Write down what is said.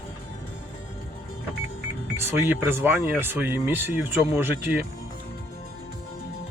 Свої призвання, свої місії в цьому житті.